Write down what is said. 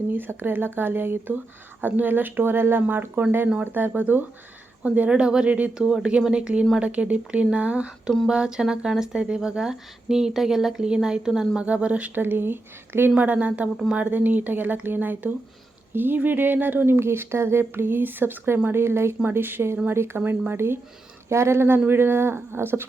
ಸಕ್ಕರೆ ಎಲ್ಲ ಖಾಲಿಯಾಗಿತ್ತು, ಅದನ್ನೂ ಎಲ್ಲ ಸ್ಟೋರೆಲ್ಲ ಮಾಡಿಕೊಂಡೆ. ನೋಡ್ತಾ ಇರ್ಬೋದು, ಒಂದೆರಡು ಅವರ್ ಹಿಡೀತು ಅಡುಗೆ ಮನೆ ಕ್ಲೀನ್ ಮಾಡೋಕ್ಕೆ. ಡೀಪ್ ಕ್ಲೀನ ತುಂಬ ಚೆನ್ನಾಗಿ ಕಾಣಿಸ್ತಾ ಇದೆ ಇವಾಗ. ನೀಟಾಗೆಲ್ಲ ಕ್ಲೀನ್ ಆಯಿತು. ನನ್ನ ಮಗ ಬರೋಷ್ಟರಲ್ಲಿ ಕ್ಲೀನ್ ಮಾಡೋಣ ಅಂತ ಅಂದ್ಬಿಟ್ಟು ಮಾಡಿದೆ, ನೀಟಾಗೆಲ್ಲ ಕ್ಲೀನ್ ಆಯಿತು. ಈ ವಿಡಿಯೋ ಏನಾದ್ರು ನಿಮಗೆ ಇಷ್ಟ ಆದರೆ ಪ್ಲೀಸ್ ಸಬ್ಸ್ಕ್ರೈಬ್ ಮಾಡಿ, ಲೈಕ್ ಮಾಡಿ, ಶೇರ್ ಮಾಡಿ, ಕಮೆಂಟ್ ಮಾಡಿ. ಯಾರೆಲ್ಲ ನನ್ನ ವೀಡಿಯೋನ.